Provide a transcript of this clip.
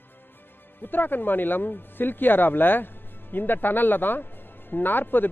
உத்தராகண்ட் மாநிலம் சில்கியாராவில் இந்த டனல்ல தான் 40